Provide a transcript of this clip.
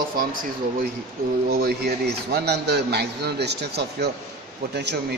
Ohms is over here is 1, and the maximum resistance of your potentiometer.